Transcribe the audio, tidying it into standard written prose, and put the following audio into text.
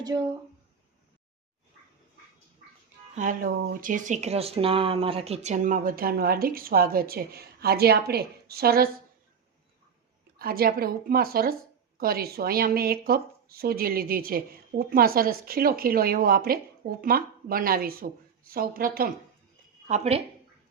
જો હાલો, જય શ્રી કૃષ્ણ. મારા કિચનમાં બધાનું હાર્દિક સ્વાગત છે. આજે આપણે ઉપમા સરસ કરીશું. અહીંયા મેં એક કપ સૂજી લીધી છે. ઉપમા સરસ ખીલો ખીલો એવો આપણે ઉપમા બનાવીશું. સૌ પ્રથમ આપણે